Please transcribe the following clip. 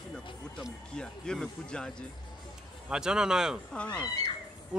Na kuvuta mkia. Hiyo imekuja aje? Achana nayo. Ah.